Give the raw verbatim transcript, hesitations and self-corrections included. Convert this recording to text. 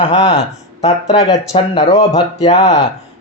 తత్ర గచ్చన్ నరో భక్త్యా.